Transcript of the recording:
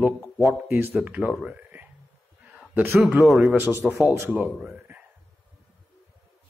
Look, what is that glory? The true glory versus the false glory.